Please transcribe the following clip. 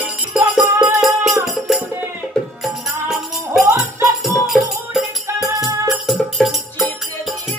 कमाया तूने नाम हो सकून का। जीते जी।